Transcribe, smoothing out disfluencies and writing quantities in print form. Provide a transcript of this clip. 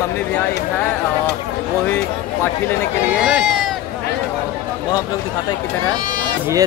Mummy भी आई है, वो भी पाठी लेने के लिए। वो आप लोग दिखाते हैं किधर है। ये।